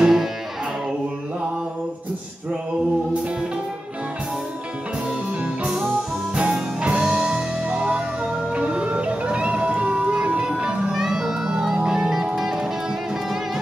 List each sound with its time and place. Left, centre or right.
0.0 s music: centre
6.3 s music: right
11.0 s music: centre